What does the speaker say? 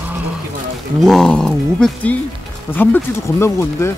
우와, 500D? 300D도 겁나 무거운데?